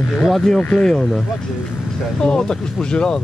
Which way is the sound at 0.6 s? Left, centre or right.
Left.